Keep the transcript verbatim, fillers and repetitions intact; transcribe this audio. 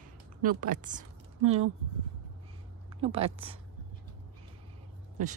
No butts. No. No butts.